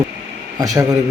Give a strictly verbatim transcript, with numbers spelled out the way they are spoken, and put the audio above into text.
আশা করি।